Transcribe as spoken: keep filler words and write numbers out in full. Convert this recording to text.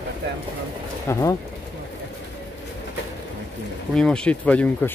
A templom. Aha. Akkor mi most itt vagyunk a.